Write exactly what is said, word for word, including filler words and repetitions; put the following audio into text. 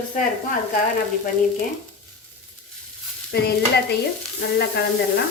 பெருசாக இருக்கும், அதுக்காக நான் அப்படி பண்ணியிருக்கேன். இப்போ இது எல்லாத்தையும் நல்லா கலந்துடலாம்.